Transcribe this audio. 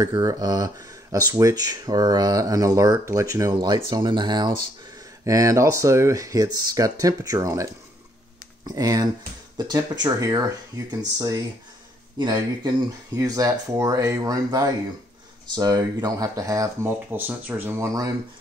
Trigger a switch or an alert to let you know lights on in the house. And also it's got temperature on it. And the temperature here, you can see, you know, you can use that for a room value. So you don't have to have multiple sensors in one room.